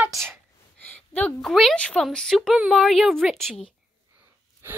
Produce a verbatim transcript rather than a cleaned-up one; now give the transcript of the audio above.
The Grinch from Super Mario Ritchie.